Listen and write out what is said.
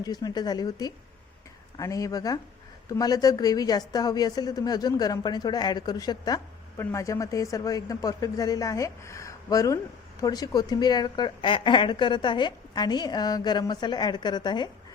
25 मिनटं झाली होती. आणि हे बघा, तुम्हाला जर ग्रेव्ही जास्त हवी असेल तर तुम्ही अजून गरम पाणी थोडं ॲड करू शकता, पण माझ्या मते हे सर्व एकदम परफेक्ट झालेलं आहे. वरून थोडीशी कोथिंबीर ॲड करत आहे आणि गरम मसाला ॲड करत आहे.